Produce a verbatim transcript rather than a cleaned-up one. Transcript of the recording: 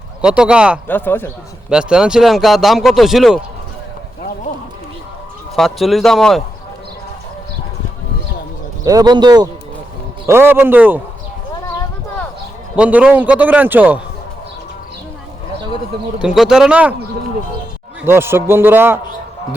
কত কা ব্যস্ত আনছিলেন কা? দাম কত ছিল? পাঁচচল্লিশ দাম হয়। এ বন্ধু, ও বন্ধু, বন্ধু রোহন কত করে আনছো? তুমি কত না? দর্শক বন্ধুরা।